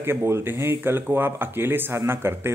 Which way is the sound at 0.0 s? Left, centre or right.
Right.